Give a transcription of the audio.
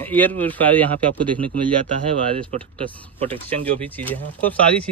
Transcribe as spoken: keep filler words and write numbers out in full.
Air purifier यहाँ पे आपको देखने को मिल जाता है, वायरस प्रोटेक्शन जो भी चीज़ें हैं आपको सारी।